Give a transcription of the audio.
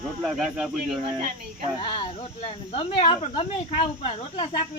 રોટલા શાક આપી દો ને. હા, રોટલા ને ગમે આપણે ગમે ઈ ખાવું, પણ રોટલા શાક.